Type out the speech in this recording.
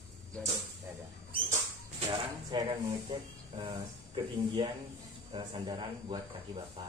Nggak ada. Nggak ada. Sekarang saya akan mengecek ketinggian sandaran buat kaki Bapak.